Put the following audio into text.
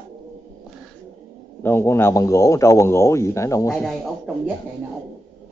Đâu con nào bằng gỗ, trâu bằng gỗ gì nãy đâu. Đây đây, út trong vách này nè út.